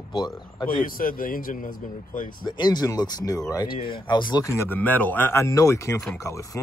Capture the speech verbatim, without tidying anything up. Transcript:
But I did, Well, you said the engine has been replaced. The engine looks new, right? Yeah. I was looking at the metal. I, I know it came from California.